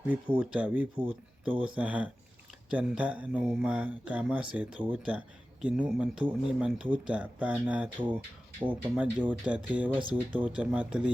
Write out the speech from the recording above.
viṭū ca viṭuṭo saha, candano kāmaseṭṭho ca kinnughaṇḍu nighaṇḍu ca, panādo opamañño ca devasūto ca mātali.